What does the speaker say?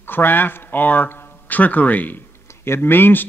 Craft or trickery. It means